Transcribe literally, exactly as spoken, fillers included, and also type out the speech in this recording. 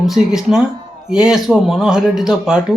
Vamsikrishna, ASO Manohar రెడ్డితో పాటు.